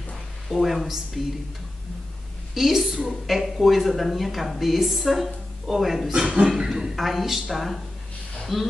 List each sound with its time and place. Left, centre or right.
0.5 s a woman's voice: centre
2.5 s a woman's voice: centre